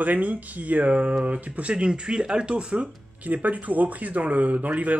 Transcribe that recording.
Rémi qui possède une tuile halte au feu qui n'est pas du tout reprise dans le livret.